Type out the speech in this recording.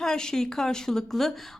Her şey karşılıklı.